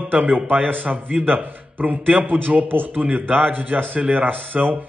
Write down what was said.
Meu Pai, essa vida para um tempo de oportunidade, de aceleração.